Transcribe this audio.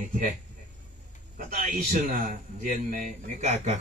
The. Kadai swna nzianmei meic kai.